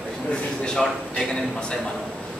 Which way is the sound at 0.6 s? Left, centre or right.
Centre.